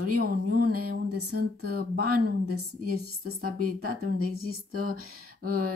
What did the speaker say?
O uniune unde sunt bani, unde există stabilitate, unde există